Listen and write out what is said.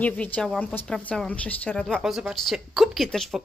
Nie widziałam, posprawdzałam prześcieradła. O, zobaczcie, kubki też.